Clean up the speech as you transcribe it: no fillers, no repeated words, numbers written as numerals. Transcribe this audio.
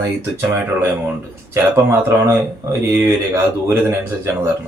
ഈ തുച്ഛമായിട്ടുള്ള എമൗണ്ട്. ചിലപ്പോൾ മാത്രമാണ് ഒരു 20 രൂപ, അത് ദൂരത്തിനനുസരിച്ചാണ് തരുന്നത്.